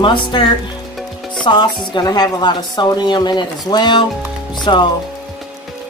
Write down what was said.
Mustard sauce is going to have a lot of sodium in it as well. So